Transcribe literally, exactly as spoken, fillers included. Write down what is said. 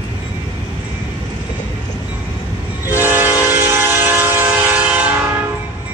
(no speech)